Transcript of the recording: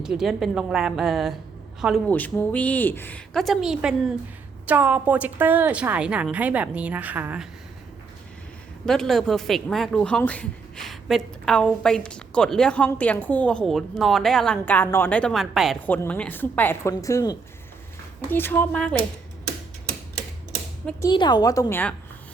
กิลเดียนเป็นโรงแรมHollywood Movie ก็จะมีเป็นจอโปรเจคเตอร์ฉายหนังให้แบบนี้นะคะ เลิศเลอ perfect มากดูห้อง ไปเอาไปกดเลือกห้องเตียงคู่โอ้โหนอนได้อลังการนอนได้ประมาณ8คนมั้งเนี่ย8คนครึ่ง เมื่อกี้ชอบมากเลย เมื่อกี้เดาว่าตรงเนี้ย